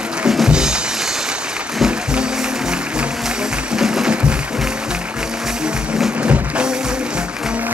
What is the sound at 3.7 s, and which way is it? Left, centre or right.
Music, centre.